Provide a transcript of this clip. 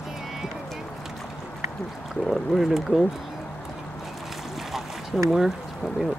Oh God, where did it go? Somewhere. It's probably out.